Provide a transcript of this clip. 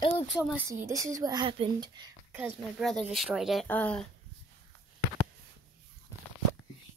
It looks so messy. This is what happened because my brother destroyed it.